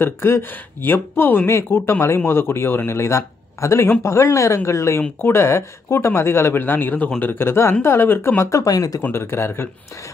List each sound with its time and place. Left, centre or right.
0.0 s speech: left
9.0 s speech: left